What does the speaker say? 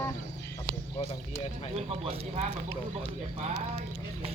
ครับผมก็ทางพี่ชัย ขบวนที่พามันบ่คือบ่คือไป